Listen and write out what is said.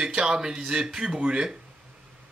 Caramélisé puis brûlé.